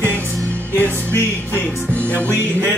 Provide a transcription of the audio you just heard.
Kinks, it's Speed Kinks, and we hit.